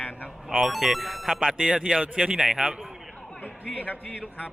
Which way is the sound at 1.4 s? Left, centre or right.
Centre.